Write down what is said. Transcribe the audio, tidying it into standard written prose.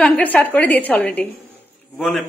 Uncle start করে দিয়েছে already.